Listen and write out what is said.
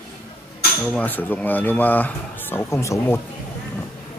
Nhôm sử dụng nhôm 6061.